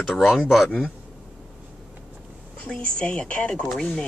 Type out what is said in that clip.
The wrong button. Please say a category name.